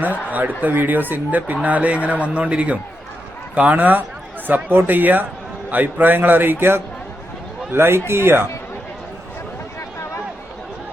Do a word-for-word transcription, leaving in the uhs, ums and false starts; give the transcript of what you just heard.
അടുത്ത വീഡിയോസിന്റെ പിന്നാലെ ഇങ്ങനെ വന്നുകൊണ്ടിരിക്കും. കാണുക, സപ്പോർട്ട് ചെയ്യുക, അഭിപ്രായങ്ങൾ അറിയിക്കുക, ലൈക്ക് ചെയ്യുക.